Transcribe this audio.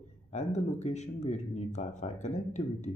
and the location where you need Wi-Fi connectivity.